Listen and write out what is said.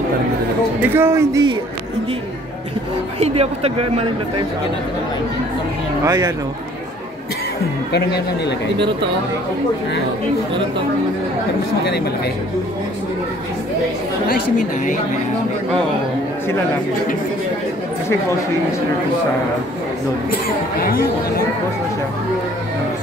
Ikaw, hindi ako taga Manila Times. Ayan o. Parang yan lang nilagay. Hindi, meron to, oh. Meron to. Pero mas maganda yung malaki. Ay, si Minay. Oo, sila lang. Kasi boss si Mr. Kung sa doon. Ah, Boss na siya.